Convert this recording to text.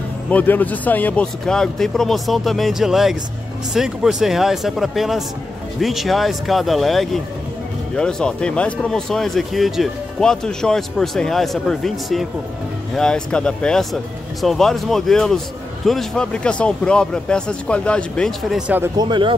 Modelo de sainha bolso cargo, tem promoção também de legs, 5 por R$ 100, sai por apenas R$ 20 cada leg. E olha só, tem mais promoções aqui de 4 shorts por R$ 100, sai por R$ 25 cada peça. São vários modelos, tudo de fabricação própria, peças de qualidade bem diferenciada, com o melhor